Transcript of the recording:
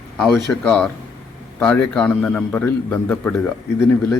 ആവശ്യക്കാർ താഴെ കാണുന്ന നമ്പറിൽ ബന്ധപ്പെടുക. ഇതിന് വില.